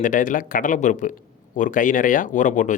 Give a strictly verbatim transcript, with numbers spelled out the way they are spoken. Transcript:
இந்த டயத்தில் கடலைப்பருப்பு ஒரு கை நிறையா ஊற போட்டு.